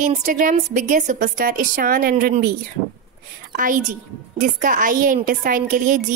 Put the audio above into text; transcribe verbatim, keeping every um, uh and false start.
Instagram's biggest superstar Ishaan and Ranbir. I G, जिसका आई है intestine के लिए, जी।